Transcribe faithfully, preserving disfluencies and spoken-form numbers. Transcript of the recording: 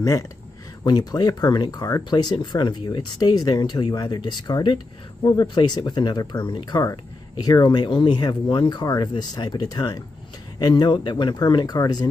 Met. When you play a permanent card, place it in front of you. It stays there until you either discard it or replace it with another permanent card. A hero may only have one card of this type at a time. And note that when a permanent card is in